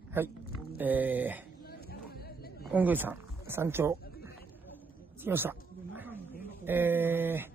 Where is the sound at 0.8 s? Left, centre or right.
Centre.